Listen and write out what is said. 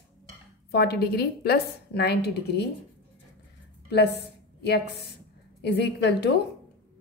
40 degree plus 90 degree plus x is equal to.